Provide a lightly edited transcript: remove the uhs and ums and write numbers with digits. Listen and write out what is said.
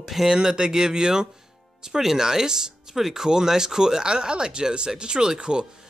Pin that they give you. It's pretty nice. It's pretty cool. Nice, cool. I like Genesect. It's really cool.